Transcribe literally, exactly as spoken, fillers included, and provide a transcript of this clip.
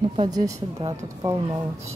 Ну, по десять, да, тут полно вот.